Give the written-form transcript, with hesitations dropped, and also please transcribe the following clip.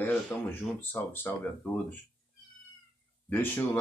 Galera, tamo junto, salve, salve a todos. Deixa o